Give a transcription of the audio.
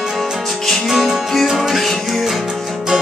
To keep you here.